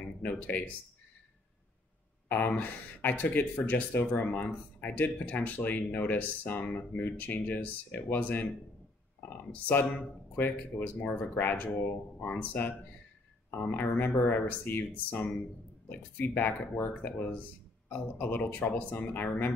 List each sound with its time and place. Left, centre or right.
0.2 s speech: left
2.2 s speech: left
9.5 s speech: left